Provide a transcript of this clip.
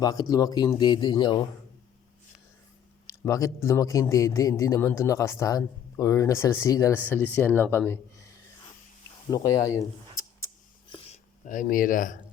Bakit lumaki yung dede niya, oh? Bakit lumaki yung dede? Hindi naman to nakastahan. Or nasalisihan lang kami. Ano kaya yun? Ay, Mira.